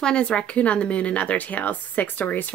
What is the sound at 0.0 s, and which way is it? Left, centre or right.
Speech, centre.